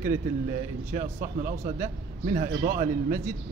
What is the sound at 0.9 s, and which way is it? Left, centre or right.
A man's voice, right.